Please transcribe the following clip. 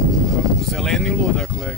U zelenilu, dakle.